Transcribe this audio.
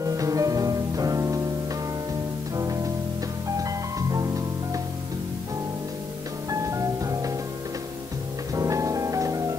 (no speech)